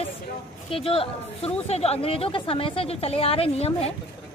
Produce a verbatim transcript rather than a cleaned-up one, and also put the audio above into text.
के जो शुरू से जो अंग्रेजों के समय से जो चले आ रहे नियम हैं।